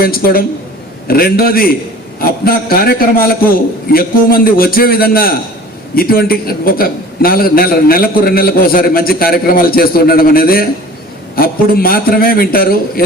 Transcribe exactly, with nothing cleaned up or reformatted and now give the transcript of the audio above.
పెంచుకోవడం, రెండోది అప్నా కార్యక్రమాలకు ఎక్కువ మంది వచ్చే విధంగా ఇటువంటి ఒక నాలుగు నెల నెలకు రెండు నెలలకు ఒకసారి మంచి కార్యక్రమాలు చేస్తూ ఉండడం అనేది అప్పుడు మాత్రమే వింటారు.